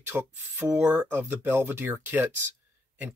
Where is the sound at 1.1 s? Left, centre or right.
Right.